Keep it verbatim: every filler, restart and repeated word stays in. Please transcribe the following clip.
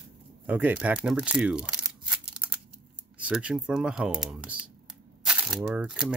Okay, pack number two. Searching for Mahomes or Commanders.